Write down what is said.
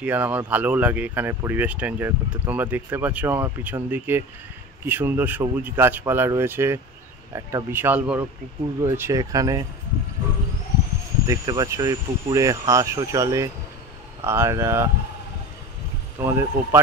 আর আমার ভালোও লাগে এখানে পরিবেশটা এনজয় করতে। তোমরা দেখতে পাচ্ছ আমার পিছন দিকে কি সুন্দর সবুজ গাছপালা রয়েছে, একটা বিশাল বড় পুকুর রয়েছে এখানে। দেখতে পাচ্ছ এই পুকুরে হাঁসও চলে। আর তোমাদের ওপার।